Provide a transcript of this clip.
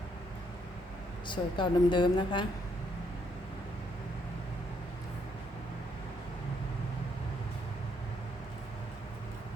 สวยเก่าเดิมๆนะคะ